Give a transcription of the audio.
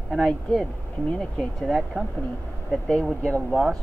And I did communicate to that company that they would get a lawsuit.